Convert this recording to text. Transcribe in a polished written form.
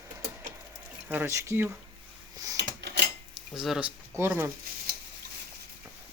Рачків. Зараз покормимо.